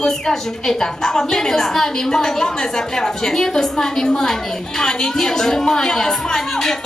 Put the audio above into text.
Скажем это. Да, вот именно. Нету с нами Мани. Это главное запля вообще. Нету с нами Мани. Где Мани нету. же Маня? Нету с Мани, нету.